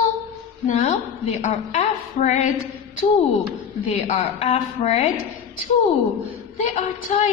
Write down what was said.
Now they are afraid too. They are afraid too. They are tired.